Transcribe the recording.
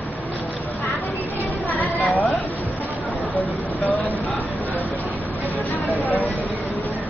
చూస్తున్నావా?